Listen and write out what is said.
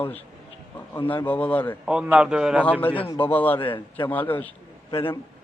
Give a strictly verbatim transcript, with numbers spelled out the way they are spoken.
Onların babaları. Onlar da öğrendim Muhammed'in diyorsun. babaları yani. Cemal Öz. Benim.